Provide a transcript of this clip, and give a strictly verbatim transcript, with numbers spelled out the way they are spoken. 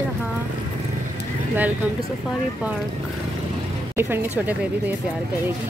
रहा। Welcome to Safari Park. Friend के छोटे बेबी को ये प्यार करेगी।